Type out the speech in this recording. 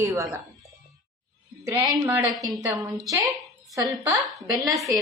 ಇವಾಗ ಗ್ರೈಂಡ್ ಮಾಡೋಕ್ಕಿಂತ ಮುಂಚೆ ಸ್ವಲ್ಪ ಬೆಲ್ಲ.